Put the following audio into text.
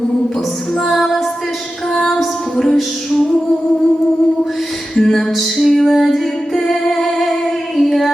Послала стежкам споришу, навчила дітей.